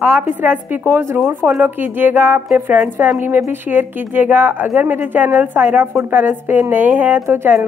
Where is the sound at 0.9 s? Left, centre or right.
Right.